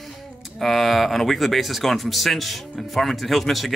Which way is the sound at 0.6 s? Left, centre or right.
Centre.